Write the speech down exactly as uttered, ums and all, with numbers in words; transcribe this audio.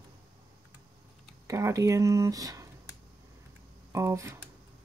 Guardians of